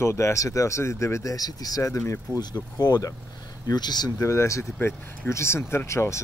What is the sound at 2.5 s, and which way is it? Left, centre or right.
Speech, left.